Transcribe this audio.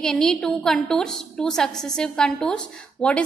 Any two contours, two successive contours. What is